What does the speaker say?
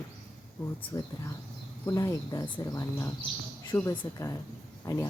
पोहोचवत राहा. पुन्हा एकदा सर्वांना शुभ सकाळ आणि.